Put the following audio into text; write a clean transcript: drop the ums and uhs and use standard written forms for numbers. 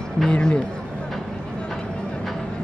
見えるね。